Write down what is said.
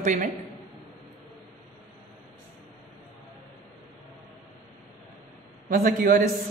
Payment. Once the QR is